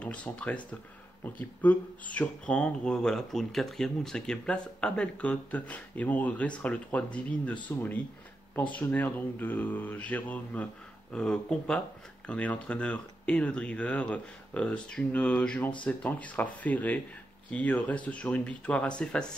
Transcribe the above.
Dans le centre-est. Donc il peut surprendre voilà, pour une quatrième ou une cinquième place à Bellecote. Et mon regret sera le 3 Divine Somoli, pensionnaire donc de Jérôme Compa, qui en est l'entraîneur et le driver. C'est une jument de 7 ans qui sera ferrée, qui reste sur une victoire assez facile.